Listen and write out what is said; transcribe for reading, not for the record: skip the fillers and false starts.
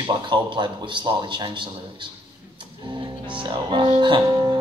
By Coldplay, but we've slightly changed the lyrics. So.